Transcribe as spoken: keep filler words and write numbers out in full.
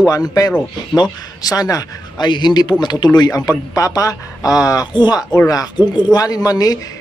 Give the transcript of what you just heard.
Pero no, sana ay hindi po matutuloy ang pagpapa uh, kuha or uh, kung kukuhanin man ni.